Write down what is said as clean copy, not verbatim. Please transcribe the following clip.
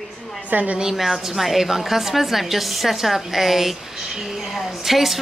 Send an email to my Avon customers, and I've just set up a Taste.